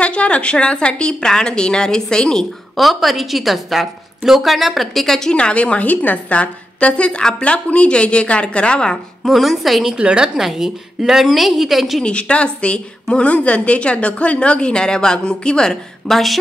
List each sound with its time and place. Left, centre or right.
0.0 s a woman's voice: left
2.8 s a woman's voice: centre
5.3 s a woman's voice: left
9.2 s a woman's voice: centre
9.9 s a woman's voice: centre
10.3 s a woman's voice: centre
12.0 s a woman's voice: left; by 16.3 s centre